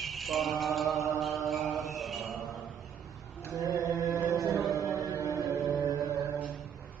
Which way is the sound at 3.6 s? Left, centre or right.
Right.